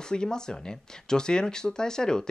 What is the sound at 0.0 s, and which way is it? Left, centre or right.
Speech, centre.